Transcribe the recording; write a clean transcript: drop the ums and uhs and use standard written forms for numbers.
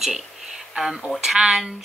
Or Tange.